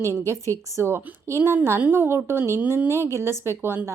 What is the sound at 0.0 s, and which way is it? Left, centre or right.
Speech, left.